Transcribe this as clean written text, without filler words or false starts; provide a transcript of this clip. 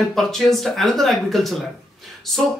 And purchased another agricultural land. So